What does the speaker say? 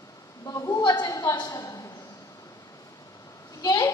बहुवचन का शब्द है, ठीक है।